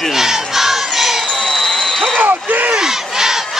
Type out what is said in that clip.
Come on, D!